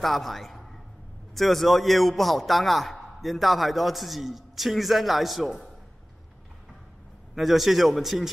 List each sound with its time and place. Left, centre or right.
0.0 s a man's voice: centre
7.3 s a man's voice: centre